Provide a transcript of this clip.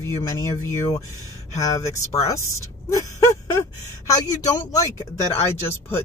Many of you have expressed how you don't like that I just put